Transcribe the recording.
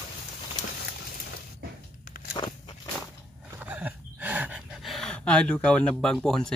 Aduh, kawan nebang pohon.